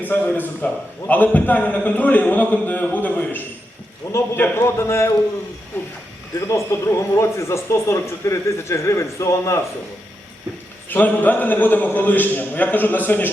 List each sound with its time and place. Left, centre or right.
0.1 s a man's voice: left
4.0 s a man's voice: left
5.7 s a man's voice: left
6.5 s speech: left
10.8 s a man's voice: left